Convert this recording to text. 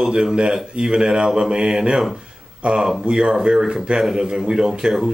Them that even at Alabama A&M, we are very competitive and we don't care who.